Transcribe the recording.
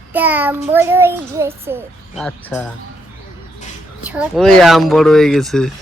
বড় হয়ে গেছে। আচ্ছা, ওই আম বড় হয়ে গেছে।